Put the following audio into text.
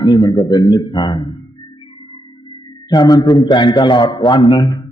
นี่มันก็เป็นนิพพาน ถ้ามันปรุงแต่งตลอดวันนะ